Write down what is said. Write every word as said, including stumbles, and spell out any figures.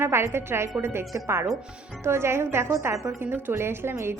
বাড়িতে ট্রাই করে দেখতে পারো। তো যাই হোক দেখো, তারপর কিন্তু চলে আসলাম এই।